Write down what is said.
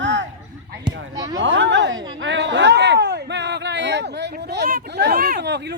ไม่ออกเลยไม่ออกเลย ลูกนี้ต้องออกอีกลูก.